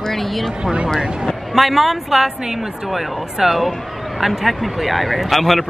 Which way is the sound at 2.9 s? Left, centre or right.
Centre.